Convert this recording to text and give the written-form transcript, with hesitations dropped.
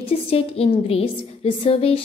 Which state increased reservation?